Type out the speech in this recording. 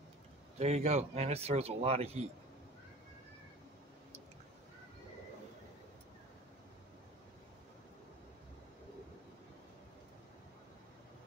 There you go. Man, this throws a lot of heat.